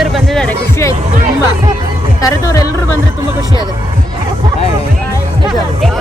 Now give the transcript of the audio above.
ಬಂದಿದ್ದಾರೆ, ಖುಷಿ ಆಯ್ತು ತುಂಬಾ. ಕರೆದವರೆಲ್ಲರೂ ಬಂದ್ರೆ ತುಂಬಾ ಖುಷಿ ಆಗುತ್ತೆ.